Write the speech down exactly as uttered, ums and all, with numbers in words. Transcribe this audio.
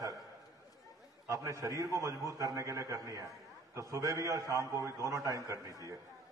अपने शरीर को मजबूत करने के लिए करनी है तो सुबह भी और शाम को भी दोनों टाइम करनी चाहिए।